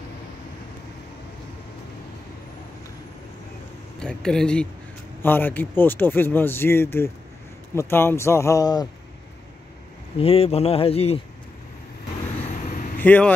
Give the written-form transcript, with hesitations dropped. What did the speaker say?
Check करें जी, हारा की पोस्ट ऑफिस मस्जिद, मताम सहार ये बना है जी। ये हमारे।